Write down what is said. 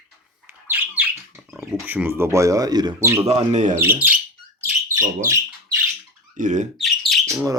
Bu kuşumuz da bayağı iri. Bunda da anne yerli. Baba iri. Bunlar